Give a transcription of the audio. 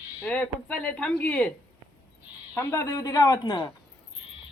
ए, कुठं चालले? थांब की, थांब दादा, येऊ दे गावात ना.